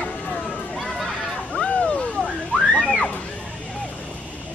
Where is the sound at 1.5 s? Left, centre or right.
Left.